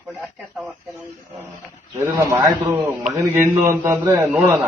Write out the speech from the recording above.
ಅಷ್ಟೇ ಸಮಸ್ಯೆ ನಮ್ದು. ಸರಿ, ನಮ್ಮ ಆಯ್ತು, ಮಗನಿಗೆ ಹೆಣ್ಣು ಅಂತ ಅಂದ್ರೆ ನೋಡೋಣ.